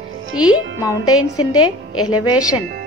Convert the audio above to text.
ഈ മൗണ്ടെയിൻസിന്റെ എലവേഷൻ.